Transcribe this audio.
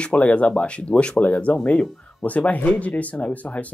Polegadas abaixo e 2 polegadas ao meio, você vai redirecionar o seu raio.